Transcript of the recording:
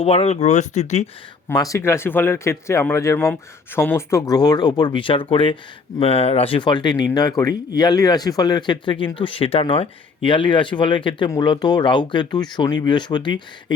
Overall গ্রহস্থিতি মাসিক রাশিফলের ক্ষেত্রে আমরা যেরকম সমস্ত গ্রহর ওপর বিচার করে রাশিফলটি নির্ণয় করি, ইয়ারলি রাশিফলের ক্ষেত্রে কিন্তু সেটা নয়। ইয়ারলি রাশিফলের ক্ষেত্রে মূলত রাহু, কেতু, শনি, বৃহস্পতি এই